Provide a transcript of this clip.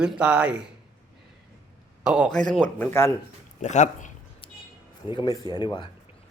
นตาย เอาออกให้ทั้งหมดเหมือนกันนะครับ อันนี้ก็ไม่เสียนี่หว่า